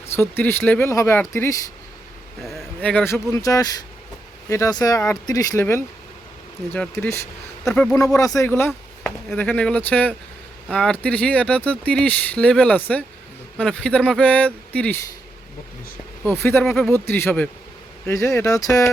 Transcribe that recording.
36 level হবে 38, 1150। এটা আছে 38 লেভেল, এই যে 38। তারপর বোনাবর আছে এগুলা, দেখেন এগুলো হচ্ছে 38ই, এটা হচ্ছে 30 লেভেল আছে, মানে ফিতার মাপে 30, ও ফিতার মাপে 32 হবে। এই যে এটা হচ্ছে।